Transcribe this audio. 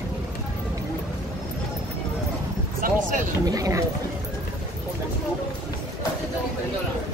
Saint-Michel.